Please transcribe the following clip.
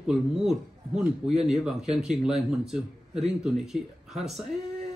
Kulmut hmunpui a nih avang khian khing lai hmun chu ringtu nih khi harsa em.